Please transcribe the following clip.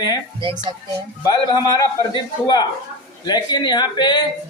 हैं, देख सकते हैं बल्ब हमारा प्रदीप्त हुआ, लेकिन यहाँ पे।